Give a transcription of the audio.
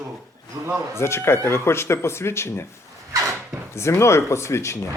Журнал? Зачекайте, ви хочете посвідчення? Зі мною посвідчення.